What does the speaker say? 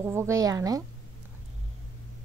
പോവുകയാണ്.